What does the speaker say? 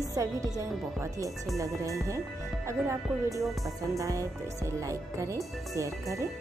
सभी डिज़ाइन बहुत ही अच्छे लग रहे हैं। अगर आपको वीडियो पसंद आए तो इसे लाइक करें, शेयर करें।